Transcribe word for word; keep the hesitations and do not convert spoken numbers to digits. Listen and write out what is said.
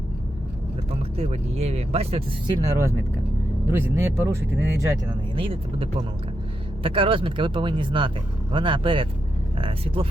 Допомогти водієві. Бачите, це суцільна розмітка. Друзі, не порушуйте, не наїжджайте на неї. Не їдете, буде помилка. Така розмітка, ви повинні знати. Вона перед е, світлофором.